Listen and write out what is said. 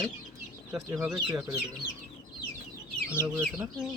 Just এভাবে একটু ইয়া করে দেবেন। ভালোভাবে বুঝেছে না?